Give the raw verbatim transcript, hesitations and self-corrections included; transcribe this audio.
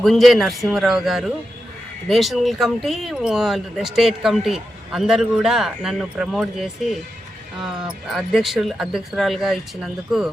గుంజే నరసింహరావు గారు, national committee, state committee అందరూ కూడా నన్ను ప్రమోట్ చేసి ఆ, అధ్యక్షులు అధ్యక్షురాలుగా ఇచ్చినందుకు.